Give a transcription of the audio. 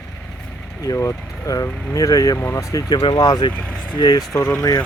І от міряємо, наскільки вилазить з тієї сторони.